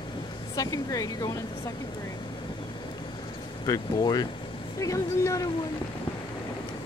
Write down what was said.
Second grade. You're going into second grade. Big boy. Here comes another one.